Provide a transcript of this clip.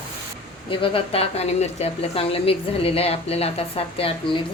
हे बघा, ताक आणि मिरच्या आपल्या चांगल्या मिक्स झालेलं आहे. आपल्याला आता 7 ते 8 मिनिट.